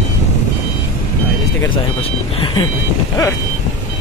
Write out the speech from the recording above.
Nah, ini stiker saya, bosku.